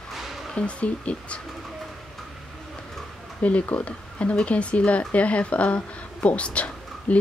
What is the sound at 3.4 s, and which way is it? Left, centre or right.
Speech, left.